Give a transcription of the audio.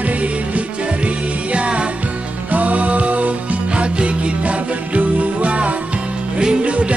Itu ceria. Oh, hati kita berdua rindu.